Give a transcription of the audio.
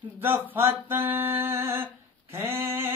दफातन।